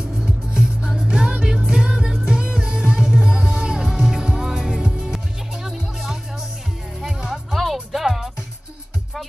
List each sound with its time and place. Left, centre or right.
0.2 s music: centre
4.8 s music: right
5.1 s music: centre
7.5 s music: centre